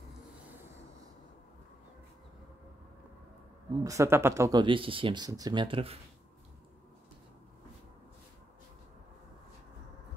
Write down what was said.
Высота потолка 207 сантиметров.